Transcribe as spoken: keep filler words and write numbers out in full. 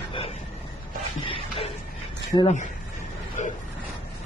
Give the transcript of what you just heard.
Ano lang.